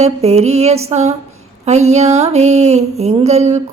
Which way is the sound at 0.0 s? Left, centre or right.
Right.